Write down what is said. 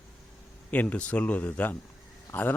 என்று சொல்வதுதான். அதனால்.